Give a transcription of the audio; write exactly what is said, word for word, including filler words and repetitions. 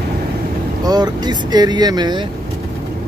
और इस एरिए में।